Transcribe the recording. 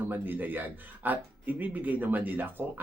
Naman nila yan at ibibigay naman nila kung